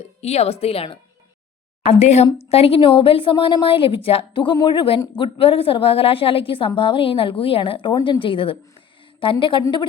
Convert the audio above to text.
ഈ അവസ്ഥയിലാണ്. അദ്ദേഹം തനിക്ക് നോബൽ സമ്മാനമായി ലഭിച്ച തുക മുഴുവൻ ഗുട്ടൻബർഗ് സർവകലാശാലയ്ക്ക് സംഭാവനയായി നൽകുകയാണ് റോൺജൻ ചെയ്തത്. തന്റെ കണ്ടുപിടുത്ത.